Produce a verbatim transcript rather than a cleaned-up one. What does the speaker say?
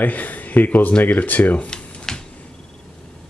Equals negative two.